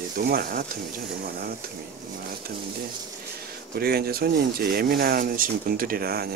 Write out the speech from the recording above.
Normal anatomy죠. Normal anatomy인데 우리가 이제 손이 이제 예민하신 분들이라.